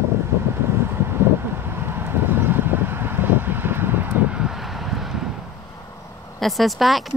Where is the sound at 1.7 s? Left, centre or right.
Right.